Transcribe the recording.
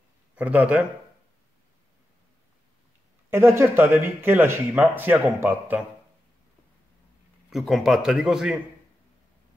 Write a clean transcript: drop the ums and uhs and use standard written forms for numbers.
Guardate. Ed accertatevi che la cima sia compatta. Più compatta di così.